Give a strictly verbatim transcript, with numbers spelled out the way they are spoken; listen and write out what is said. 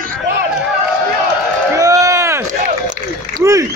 Yes!